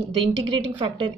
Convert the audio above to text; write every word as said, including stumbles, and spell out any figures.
The integrating factor